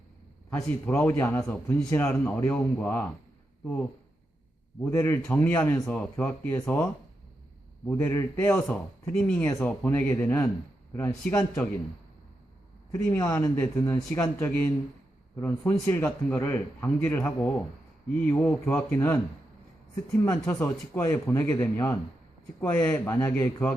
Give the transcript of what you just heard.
다시 돌아오지 않아서 분실하는 어려움과 또 모델을 정리하면서 교합기에서 모델을 떼어서 trimming해서 보내게 되는 그런 시간적인 trimming하는 데 드는 시간적인 그런 손실 같은 거를 방지를 하고, 이 요 교합기는 스팀만 쳐서 치과에 보내게 되면 치과에 만약에 교합